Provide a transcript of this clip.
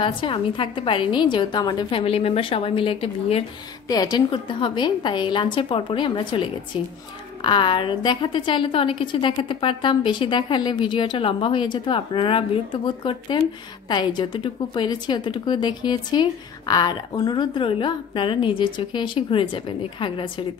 আছে, আমি থাকতে পারিনি, যেহেতু আমাদের ফ্যামিলি মেম্বার সবাই মিলে একটা বিয়ের অ্যাটেন্ড করতে হবে, তাই লাঞ্চের পরপরই আমরা চলে গেছি। আর দেখাতে চাইলে তো অনেক কিছু দেখাতে পারতাম, বেশি দেখালে ভিডিওটা লম্বা হয়ে যেত, আপনারা বিরক্ত বোধ করতেন, তাই যতটুকু পেরেছি অতটুকু দেখিয়েছি। আর অনুরোধ রইল, আপনারা নিজের চোখে এসে ঘুরে যাবেন এই খাগড়াছড়িতে।